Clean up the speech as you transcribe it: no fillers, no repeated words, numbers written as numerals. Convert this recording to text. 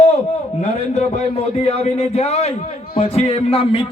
નરેન્દ્રભાઈ મોદી આવીને જાય પછી એમના મિત્ર.